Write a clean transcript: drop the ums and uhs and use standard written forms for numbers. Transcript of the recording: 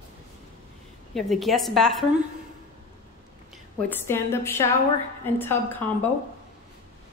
You have the guest bathroom with stand-up shower and tub combo.